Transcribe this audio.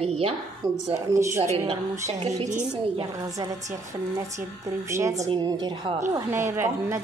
هي موتزاريلا. المشاهدين يا الغزالات يا الفنات يا الدريوشات. غادي نديرها. ايوا هنايا بعد ما.